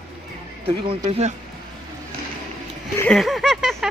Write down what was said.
Te vi con mi pensión.